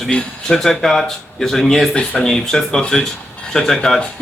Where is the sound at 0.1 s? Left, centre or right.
Centre.